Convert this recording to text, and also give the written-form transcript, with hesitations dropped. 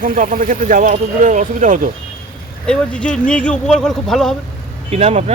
এখন তো আপনাদের ক্ষেত্রে যাওয়া অত দূরে অসুবিধা হতো। এবার যে নিয়ে গিয়ে উপকার করে খুব ভালো হবে। কি নাম আপনার?